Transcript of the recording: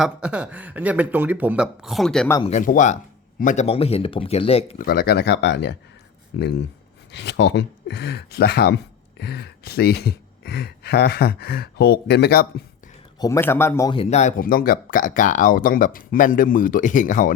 ครับ อันนี้เป็นตรงที่ผมแบบข้องใจมากเหมือนกันเพราะว่ามันจะมองไม่เห็นเดี๋ยวผมเขียนเลขก่อนแล้วกันนะครับเนี่ย หนึ่ง สอง สาม สี่ ห้าหกเห็นไหมครับ ผมไม่สามารถมองเห็นได้ ผมต้องแบบกะกะเอาต้องแบบแม่นด้วยมือตัวเองเอา